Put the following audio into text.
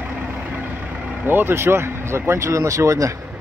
Ну вот и все. Закончили на сегодня.